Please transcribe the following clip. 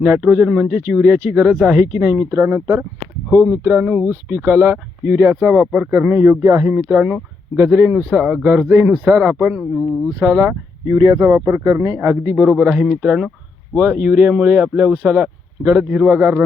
Nitrogen म्हणजेच युरियाची गरज आहे की नाही मित्रांनो? तर हो मित्रांनो, ऊस पिकाला युरियाचा वापर करणे योग्य आहे मित्रांनो. गरजेनुसार आपण ऊसाला युरियाचा वापर करणे अगदी बरोबर आहे मित्रांनो. व युरियामुळे आपल्या ऊसाला गडद हिरवागार रंग.